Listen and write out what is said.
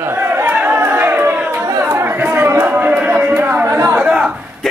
Pará.